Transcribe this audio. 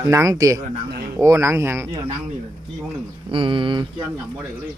หนังติ เออหนังแห้ง โอ้หนังแห้ง นี่หนังนี่เลยกี้ของหนึ่ง อืม เกียนหยำบ่ได้เลย